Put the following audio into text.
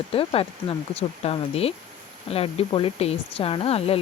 പരത്തി നമുക്ക് ചുട്ടാൽ മതി. നല്ല അടിപൊളി ടേസ്റ്റാണ്. നല്ല.